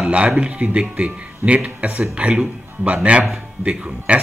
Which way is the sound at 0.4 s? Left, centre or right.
Right.